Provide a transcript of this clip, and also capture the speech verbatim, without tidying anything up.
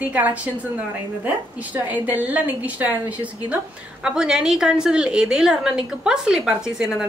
ഈ കളക്ഷൻസ് എന്ന് പറയുന്നത് ഇഷ്ടം, ഇതെല്ലാം നിങ്ങൾക്ക് ഇഷ്ടമായെന്ന് വിശ്വസിക്കുന്നു. അപ്പോൾ ഞാൻ ഈ കാണിച്ചതിൽ ഏതെങ്കിലും ഒരെണ്ണം നിങ്ങൾക്ക് പേഴ്സണലി പർച്ചേസ് ചെയ്യണമെന്നുണ്ടെങ്കിൽ.